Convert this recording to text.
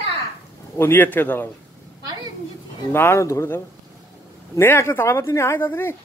ও নিজের থেকে দাঁড়াবে না, না ধরে থাকবে। নে একটা তারাবাতি নিয়ে আয় তাড়াতাড়ি।